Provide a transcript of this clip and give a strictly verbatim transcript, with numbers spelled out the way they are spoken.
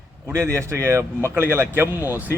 ಕುಡಿಯೋದು ಎಷ್ಟು ಮಕ್ಕಳಿಗೆಲ್ಲ ಕೆಮ್ಮು.